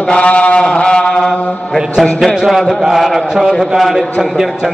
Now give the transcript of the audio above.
ऋच्छन्त्यक्षोधुका अक्षोधुका ऋच्छन्त्यर्चन्ति।